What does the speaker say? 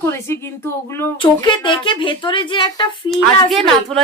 করেছি, কিন্তু ওগুলো চোখে দেখে ভেতরে যে একটা ফিল আজকে নাথুলা।